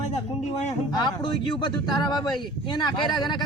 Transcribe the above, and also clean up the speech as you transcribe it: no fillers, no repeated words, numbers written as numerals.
કુંડી વાંહે હંતાણા. આપણું ગયું બધું તારા બાબા એના કર્યા એના.